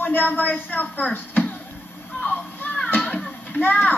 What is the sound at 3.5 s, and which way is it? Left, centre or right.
Speech, left.